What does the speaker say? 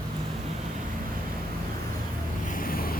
(no speech)